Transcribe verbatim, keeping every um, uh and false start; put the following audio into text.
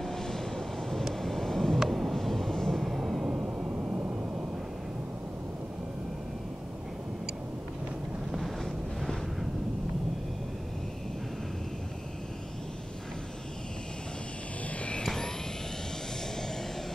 (no speech)